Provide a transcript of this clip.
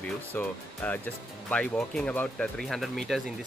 View. So just by walking about 300 meters in this